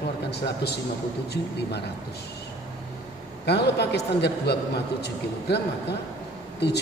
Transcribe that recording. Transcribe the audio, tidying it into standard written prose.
Keluarkan 157.500. Kalau pakai standar 2,7 kg maka.